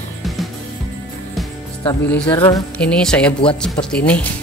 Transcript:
Stabilizer ini saya buat seperti ini.